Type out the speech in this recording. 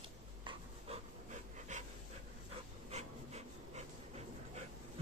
(no speech)